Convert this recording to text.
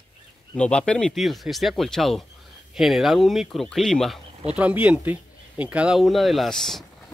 Nos va a permitir este acolchado generar un microclima, otro ambiente en cada una de las